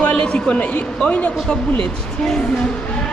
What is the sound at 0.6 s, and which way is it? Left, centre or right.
A woman's voice, left.